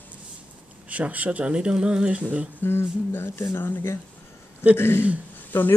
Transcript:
Sasa tsanidona hisgi. Dade nanige. Doni.